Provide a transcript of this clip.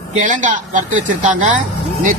கிழங்கா வறுத்து வச்சிருக்காங்க.